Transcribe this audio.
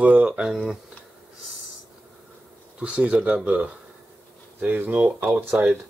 And to see the number. There is no outside.